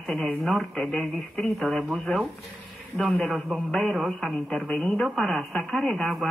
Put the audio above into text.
En el norte del distrito de Buzău, donde los bomberos han intervenido para sacar el agua.